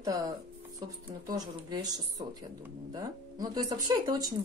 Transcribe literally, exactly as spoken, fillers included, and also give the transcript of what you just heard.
Это, собственно, тоже рублей шестьсот, я думаю, да? Ну, то есть вообще это очень